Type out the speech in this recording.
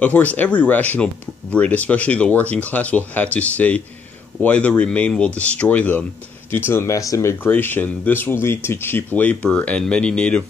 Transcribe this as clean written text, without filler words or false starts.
Of course, every rational Brit, especially the working class, will have to say why the Remain will destroy them. Due to the mass immigration, this will lead to cheap labor and many native